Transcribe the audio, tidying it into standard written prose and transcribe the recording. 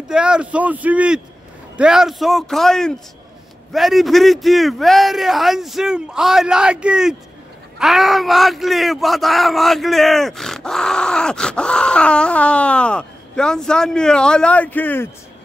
They are so sweet. They are so kind. Very pretty, very handsome. I like it. I am ugly, but I am ugly. Ah, ah. Do you understand me? I like it.